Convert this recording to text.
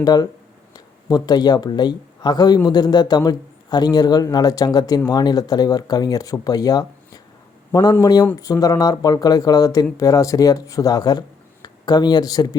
முத்தையா பிள்ளை, அகவை முதிர்ந்த தமிழ் அறிஞர்கள் நலச்சங்கத்தின் மாநில தலைவர் கவிஞர் சுப்பையா, மனோன்மணியம் சுந்தரனார் பல்கலைக்கழகத்தின் பேராசிரியர் சுதாகர், கவிஞர் சிற்பி.